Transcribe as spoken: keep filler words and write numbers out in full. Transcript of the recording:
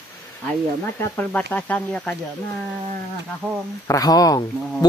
Ayo mah perbatasan dia ka dieu mah Rahong. Rahong. Mohon.